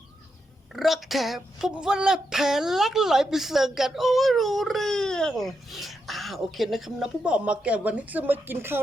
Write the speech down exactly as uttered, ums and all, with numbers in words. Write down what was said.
รักแท้ผมว่าและแพ้รักไหลไปเสิร์กัน โอ้ยรู้เรื่อง อ่าโอเคนะครับนะผู้บอกมาแก่วันนี้จะมากินข้าว